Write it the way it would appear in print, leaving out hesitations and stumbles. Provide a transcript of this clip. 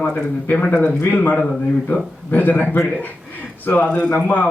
ಮಾತಾಡಿದ್ವಿ. ಪೇಮೆಂಟ್ ಎಲ್ಲ ರಿವೀಲ್ ಮಾಡೋದು, ದಯವಿಟ್ಟು ಬೇಜಾರಾಗಬೇಡಿ. ಸೊ ಅದು ನಮ್ಮ.